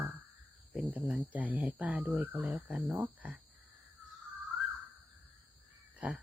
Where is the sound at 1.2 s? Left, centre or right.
Centre.